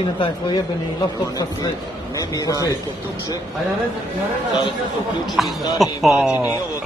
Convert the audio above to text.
Na taj tvoj jebeni laptop sad sve. Nemira se tuče. A ja ne znam. Sada su se uključili stariji i mlađi, nije ovo.